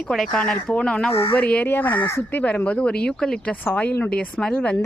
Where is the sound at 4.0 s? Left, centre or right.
Left.